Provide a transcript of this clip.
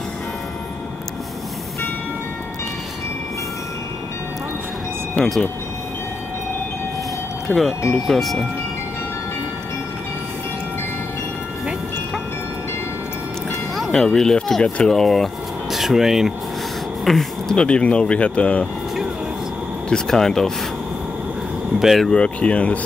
And so, Peter and Lukas. Yeah, I really have to get to our train. Did not even know we had this kind of bell work here in this.